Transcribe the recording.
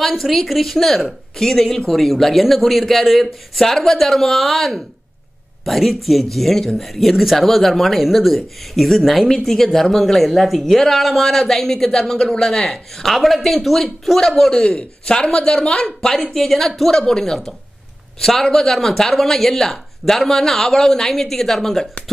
ஸ்ரீ கிருஷ்ணர் கீதையில் கூறியுள்ளார். என்ன கூறியிருக்காரு? சர்வ தர்மான் பரித்தியஜேன்னு சொன்னார். எதுக்கு சர்வ தர்மான என்னது? இது நைமித்திக தர்மங்களை எல்லாத்தையும், ஏராளமான தைமிக தர்மங்கள் உள்ளன, அவ்வளத்தையும் தூர போடு. சர்ம தர்மான் பரித்தியஜனா தூர போடுன்னு அர்த்தம். சர்வ தர்மம், சர்வனா எல்லாம், தர்மம்னா அவ்வளவு நைமித்திக தர்மங்கள்.